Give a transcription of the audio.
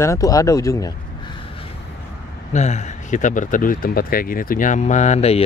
Sana tuh ada ujungnya. Nah, kita berteduh di tempat kayak gini tuh nyaman dah ya.